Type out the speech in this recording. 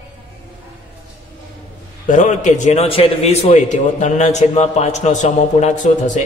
બરોબર? કે જેનો છેદ 20 હોય તેવો 3ના છેદમાં 5નો સમઅપૂર્ણાંક શું થશે?